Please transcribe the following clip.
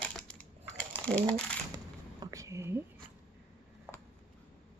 Oh, okay.